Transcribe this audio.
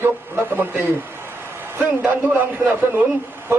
กรัฐมนตรี ซึ่งดันทุรังสนับสนุนพล